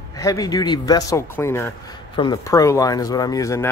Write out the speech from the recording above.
Heavy duty vessel cleaner from the Pro line is what I'm using now.